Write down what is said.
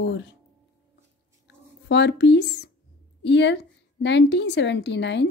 For Peace, year 1979।